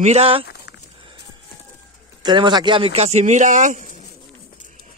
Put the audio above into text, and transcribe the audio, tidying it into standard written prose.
Mira. Tenemos aquí a mi Casimira.